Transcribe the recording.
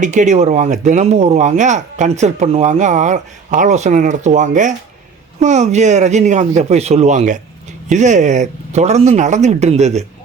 அடிக்கடி வருவாங்க, தினமும் வருவாங்க, கன்சல்ட் பண்ணுவாங்க, ஆலோசனை நடத்துவாங்க, ரஜினிகாந்த்கிட்ட போய் சொல்லுவாங்க. இது தொடர்ந்து நடந்துக்கிட்டு இருந்தது.